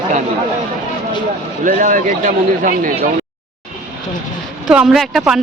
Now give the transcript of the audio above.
ভুলে যাও এক একটা মন্দির সামনে। তো আমরা একটা পান্ডা।